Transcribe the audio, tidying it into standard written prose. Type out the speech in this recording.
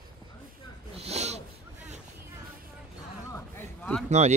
Itt nagy.